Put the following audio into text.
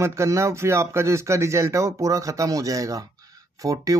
मत करना, फिर आपका जो इसका रिजल्ट है वो पूरा ख़त्म हो जाएगा। 40।